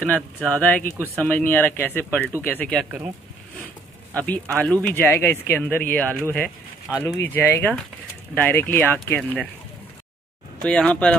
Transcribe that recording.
इतना ज़्यादा है कि कुछ समझ नहीं आ रहा कैसे पलटूँ, कैसे क्या करूँ। अभी आलू भी जाएगा इसके अंदर, ये आलू है, आलू भी जाएगा डायरेक्टली आग के अंदर। तो यहाँ पर।